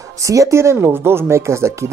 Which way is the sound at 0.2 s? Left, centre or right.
Centre.